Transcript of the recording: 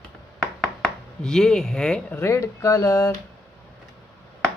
ये है red colour.